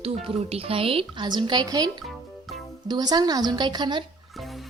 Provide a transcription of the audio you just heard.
तूप रोटी खाईन. अजून काय खाईन दुवा सांग ना, अजून काय खाणार?